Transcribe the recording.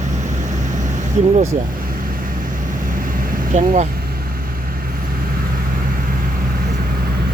กินรู้เสีย แข็งวะ